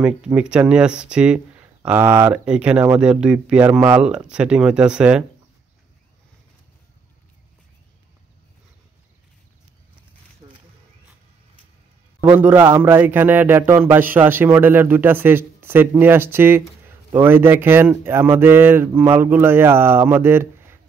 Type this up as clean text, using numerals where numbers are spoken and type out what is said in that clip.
Mixture নিয়ে আসছি। আর এইখানে আমাদের দুই পেয়ার মাল সেটিং হইতেছে। বন্ধুরা, আমরা এখানে ডেটন 2280 মডেলের দুইটা সেট নিয়ে আসছি। তো এই দেখেন আমাদের মালগুলো, আমাদের।